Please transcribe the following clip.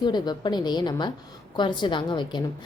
வெப்பநிலையை நம்ம குறைச்சி தாங்க வைக்கணும்.